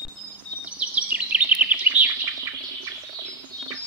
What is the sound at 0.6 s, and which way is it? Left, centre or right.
Bird vocalization, right.